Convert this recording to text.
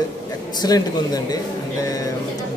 ఎక్సలెంట్గా ఉందండి. అంటే.